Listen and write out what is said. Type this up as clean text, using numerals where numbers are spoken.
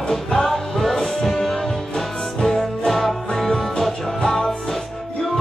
Hypocrisy. Stand now, freedom, but your heart says you.